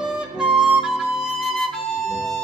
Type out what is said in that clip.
(no speech)